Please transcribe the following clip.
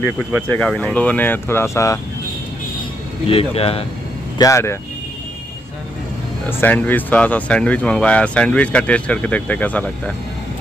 लिए कुछ बचेगा भी नहीं। हम लोगों ने थोड़ा सा ये क्या है, क्या है सैंडविच, थोड़ा सा सैंडविच मंगवाया। सैंडविच का टेस्ट करके देखते हैं कैसा लगता है।